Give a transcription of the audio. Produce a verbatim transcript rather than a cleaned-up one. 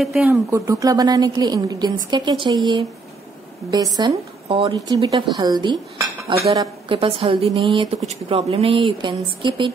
लेते हैं हमको ढोकला बनाने के लिए इंग्रेडिएंट्स क्या क्या चाहिए। बेसन और little bit of हल्दी। अगर आपके पास हल्दी नहीं है तो कुछ भी प्रॉब्लम नहीं है, you can skip it.